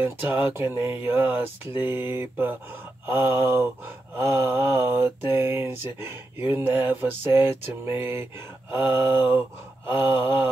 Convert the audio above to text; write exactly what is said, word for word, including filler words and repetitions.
Talking in your sleep. Oh, oh, things you never said to me. Oh, oh.